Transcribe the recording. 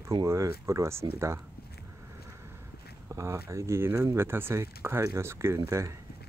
단풍을 보러 왔습니다. 여기는 메타세콰이어 숲길인데.